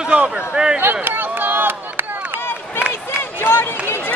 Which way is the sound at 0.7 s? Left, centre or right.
Right.